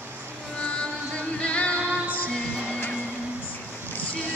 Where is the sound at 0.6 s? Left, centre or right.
Left.